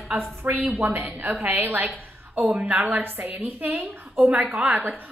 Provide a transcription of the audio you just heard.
A free woman, okay? Like, oh, I'm not allowed to say anything? Oh my God, like,